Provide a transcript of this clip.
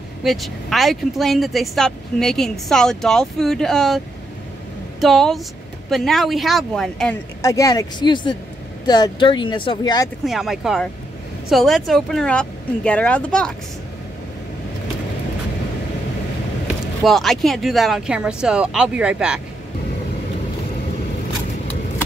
Which I complained that they stopped making solid doll food dolls, but now we have one. And again, excuse the dirtiness over here. I have to clean out my car. So let's open her up and get her out of the box. Well, I can't do that on camera, so I'll be right back.